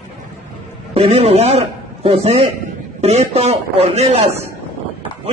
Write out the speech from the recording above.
Primer lugar, José Prieto Ornelas.